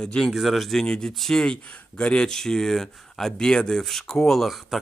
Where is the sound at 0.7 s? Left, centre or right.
Centre.